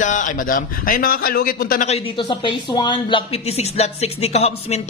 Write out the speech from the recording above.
Ay, madam. Ayun mga kalugit, punta na kayo dito sa Phase 1, Block 56, Lot 6, Deca Homes.